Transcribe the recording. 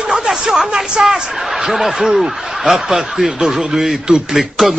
Inondation en Alsace. Je m'en fous. À partir d'aujourd'hui, toutes les conneries.